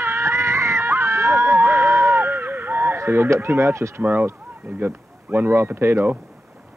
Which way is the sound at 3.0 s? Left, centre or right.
Right.